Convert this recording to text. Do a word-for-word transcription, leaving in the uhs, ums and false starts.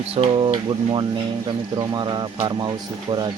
So good morning. તો મિત્રો, અમારા ફાર્મ હાઉસ ઉપર.